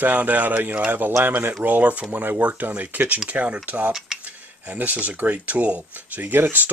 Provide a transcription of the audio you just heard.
Found out, I have a laminate roller from when I worked on a kitchen countertop, and this is a great tool. So you get it.